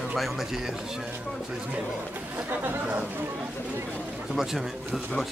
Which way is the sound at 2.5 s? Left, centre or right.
Right.